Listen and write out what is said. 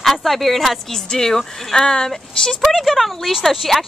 as Siberian Huskies do. She's pretty good on a leash though. She actually